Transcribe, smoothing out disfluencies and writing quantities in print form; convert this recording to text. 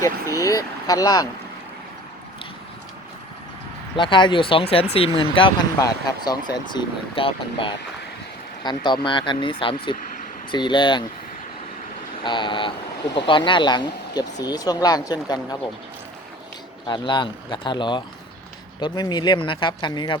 ก็บสีคันล่าง ราคาอยู่ 249,000 บาทครับ 249,000 บาท คันต่อมาคันนี้ 34 แรง อุปกรณ์หน้าหลังเก็บสีช่วงล่างเช่นกันครับผม คันล่างกระทะล้อ รถไม่มีเล่มนะครับคันนี้ครับ